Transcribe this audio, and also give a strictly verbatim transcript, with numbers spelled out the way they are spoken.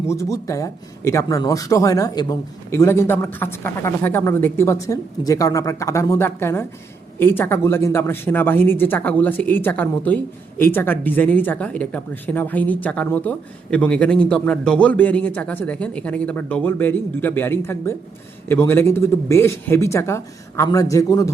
মজবুত টায়ার, এটা আপনার নষ্ট হয় না এবং এগুলা কিন্তু আপনার খাঁচ কাটা কাটা থাকে, আপনারা দেখতে পাচ্ছেন, যে কারণে আপনার কাদার মধ্যে আটকায় না। এই চাকাগুলো কিন্তু আপনার সেনাবাহিনীর যে চাকাগুলো আছে এই চাকার মতোই, এই চাকার ডিজাইনেরই চাকা, এটা একটা আপনার সেনাবাহিনীর চাকার মতো। এবং এখানে কিন্তু আপনার ডবল বেয়ারিংয়ের চাকা আছে, দেখেন এখানে কিন্তু আপনার ডবল বেয়ারিং, দুইটা বেয়ারিং থাকবে এবং এটা কিন্তু কিন্তু বেশ হেভি চাকা। আমরা যে কোনো।